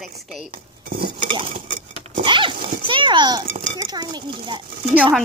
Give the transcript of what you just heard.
Escape. Yeah. Ah! Sarah! You're trying to make me do that. No, I'm